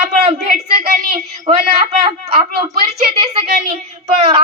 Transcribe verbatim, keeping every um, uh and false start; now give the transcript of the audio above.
आपण भेट सकानी वन आपण आपलो परिचय दे सकानी, पण.